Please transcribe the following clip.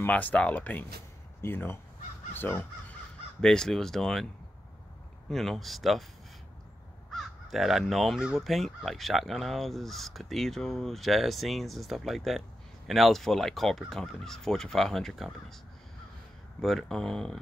My style of painting, you know. So basically was doing, you know, stuff that I normally would paint, like shotgun houses, cathedrals, jazz scenes and stuff like that. And that was for like corporate companies, Fortune 500 companies. But